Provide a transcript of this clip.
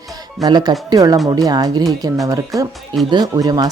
നല്ല കട്ടിയുള്ള മുടി ആഗ്രഹിക്കുന്നവർക്ക് ഇത് ഒരു മാസം.